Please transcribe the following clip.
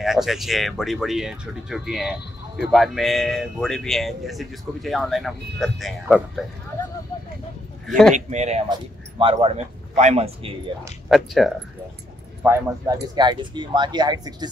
अच्छे अच्छे हैं, बड़ी बड़ी है, छोटी छोटी हैं, फिर बाद में घोड़े भी हैं, जैसे जिसको भी चाहिए ऑनलाइन हम करते हैं। करते हैं। ये भी एक मेयर है हमारी मारवाड़ में, 5 मंथ्स की है ये। 5 मंथ्स में अभी इसकी हाइट, इसकी माँ की हाइट 60।